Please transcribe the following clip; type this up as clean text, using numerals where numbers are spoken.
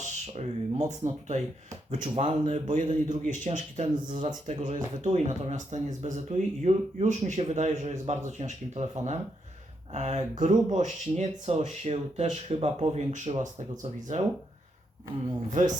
Mocno tutaj wyczuwalny, bo jeden i drugi jest ciężki, ten z racji tego, że jest w etui, natomiast ten jest bez etui. Już mi się wydaje, że jest bardzo ciężkim telefonem. Grubość nieco się też chyba powiększyła z tego, co widzę. W